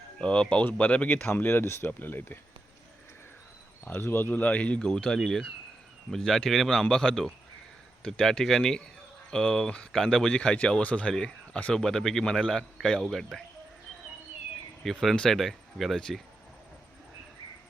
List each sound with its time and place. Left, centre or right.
0.2 s speech: centre
1.3 s speech: left
3.8 s a man's voice: left; by 13.2 s centre
14.8 s a man's voice: centre